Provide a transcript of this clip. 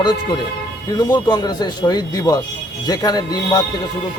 খরচ করে তৃণমূল কংগ্রেসের শহীদ দিবস, যেখানে ডিম ভাত থেকে শুরু।